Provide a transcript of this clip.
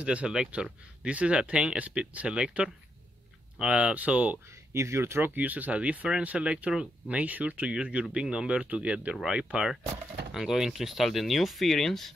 The selector. This is a 10-speed selector. So if your truck uses a different selector, make sure to use your VIN number to get the right part. I'm going to install the new fittings.